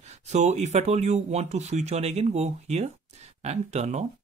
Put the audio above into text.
So if at all you want to switch on again, go here and turn on.